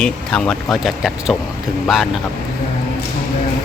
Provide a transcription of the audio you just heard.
ทางวัดก็จะจัดส่งถึงบ้านนะครับ